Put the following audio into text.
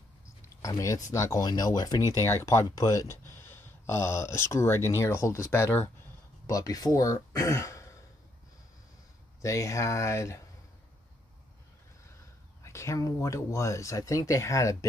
I mean, it's not going nowhere. If anything, I could probably put a screw right in here to hold this better. But before, they had, I can't remember what it was. I think they had a